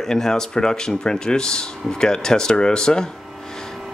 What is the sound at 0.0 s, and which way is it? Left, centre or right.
Speech, centre.